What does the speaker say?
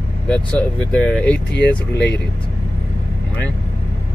That's with their ATS related. All right.